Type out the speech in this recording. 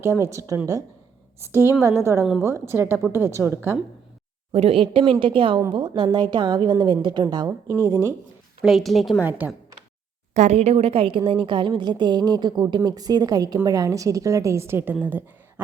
വെച്ചിട്ടുണ്ട്. സ്റ്റീം വന്ന് തുടങ്ങുമ്പോൾ ചിരട്ടപ്പുട്ട് വെച്ച് കൊടുക്കാം. ഒരു 8 മിനിറ്റൊക്കെ ആവുമ്പോൾ നന്നായിട്ട് ആവി വന്ന് വെന്തിട്ടുണ്ടാവും. ഇനി ഇതിനെ പ്ലേറ്റിലേക്ക് മാറ്റാം. കറിയുടെ കൂടെ കഴിക്കുന്നതിനേക്കാളും ഇതിൽ തേങ്ങയൊക്കെ കൂട്ടി മിക്സ് ചെയ്ത് കഴിക്കുമ്പോഴാണ് ശരിക്കുള്ള ടേസ്റ്റ് കിട്ടുന്നത്.